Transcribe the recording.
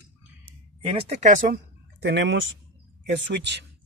En este caso tenemos el switch.